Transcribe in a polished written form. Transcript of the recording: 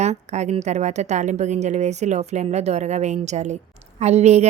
కాగిన తర్వాత తాలింపు గింజలు వేసి లో ఫ్లేమ్లో దోరగా వేయించాలి. అవి వేగాక.